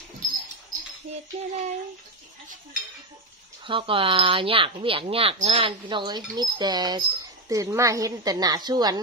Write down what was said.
ເຮັດແນວໃດ ເຮົາກໍຍາກວຽກຍາກງານພີ່ນ້ອງເອີຍ ມີແຕ່ຕື່ນມາເຫັນແຕ່ໜ້າສວນ.